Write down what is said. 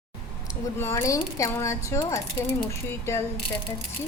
Good morning, কেমন আছো? আজকে আমি মুসুরির ডাল দেখাচ্ছি।